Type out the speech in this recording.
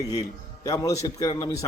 घेईल. त्यामुळं शेतकऱ्यांना मी